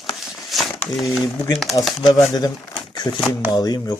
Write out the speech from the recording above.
Bugün aslında ben dedim kötülüğüm mi alayım yok.